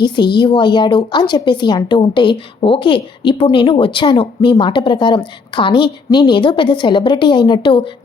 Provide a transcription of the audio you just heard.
CEO అయ్యాడు అని చెప్పేసి అంటూ ఉంటే, ఓకే ఇప్పుడు నేను వచ్చాను మీ మాట ప్రకారం, కానీ నేనేదో పెద్ద సెలబ్రిటీ అయినట్టు.